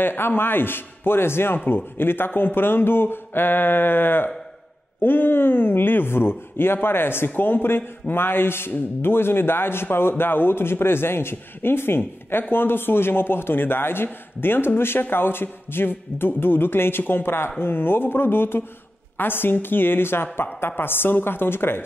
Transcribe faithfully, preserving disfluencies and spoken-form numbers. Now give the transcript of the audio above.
A mais. Por exemplo, ele está comprando é, um livro e aparece: compre mais duas unidades para dar outro de presente. Enfim, é quando surge uma oportunidade dentro do checkout de, do, do, do cliente comprar um novo produto assim que ele já está passando o cartão de crédito.